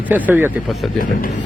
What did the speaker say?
Це совєти посадили.